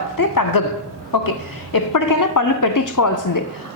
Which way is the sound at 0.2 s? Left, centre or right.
Left.